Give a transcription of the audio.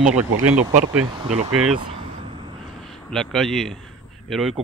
Estamos recorriendo parte de lo que es la calle Heroico.